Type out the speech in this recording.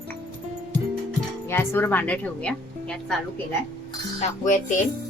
गॅसवर भांडं ठेवूया. गॅस चालू केलाय. टाकूया तेल.